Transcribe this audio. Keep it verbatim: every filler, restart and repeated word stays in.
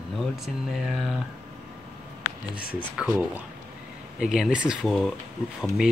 Nodes in there. This is cool. Again, this is for for me.